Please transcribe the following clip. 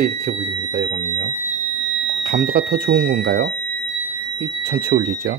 이렇게 울립니다. 이거는요. 감도가 더 좋은 건가요? 이 전체 울리죠.